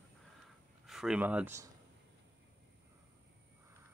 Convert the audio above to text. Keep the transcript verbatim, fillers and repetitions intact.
Free mods.